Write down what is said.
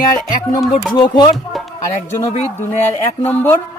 এক নম্বর জুয়োখোর, আর একজন হবি দুনিয়ার এক নম্বর।